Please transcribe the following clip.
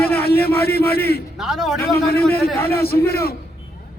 ಅಲ್ಲೇ ಮಾಡಿ ಮಾಡಿ ನಾನು ನಮ್ಮ ಮನೆ ಮೇಲೆ ಬೇಡ, ಸುಮ್ಮನೆ.